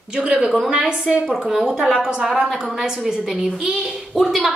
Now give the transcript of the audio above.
Yo creo que con una S, porque me gustan las cosas grandes, con una S hubiese tenido. Y última